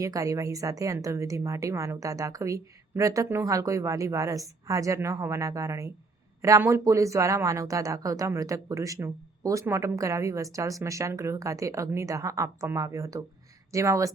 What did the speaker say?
કાર્યવાહી સાથે અંતિમવિધિ માટે માનવતા દાખવી મૃતકનું હાલ કોઈ વાલી વારસ હાજર ન હોવાના કારણે રામોલ પોલીસ દ્વારા માનવતા દાખવતા મૃતક પુરુષનું પોસ્ટમોર્ટમ કરાવી વસ્ત્રાલ સ્મશાન ગૃહ ખાતે અગ્નિદાહ આપવામાં આવ્યો હતો, જેમાં.